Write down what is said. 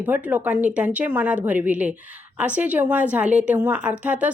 भट लोकांनी त्यांचे मनात भरविले. असे जेव्हा झाले तेव्हा अर्थातच.